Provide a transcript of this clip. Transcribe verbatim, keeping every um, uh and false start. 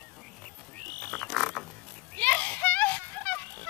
Yeah!